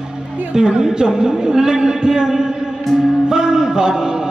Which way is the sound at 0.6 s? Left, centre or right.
Right.